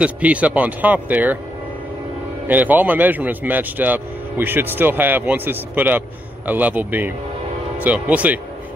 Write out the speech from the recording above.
This piece up on top there, and if all my measurements matched up, we should still have, once this is put up, a level beam. So we'll see.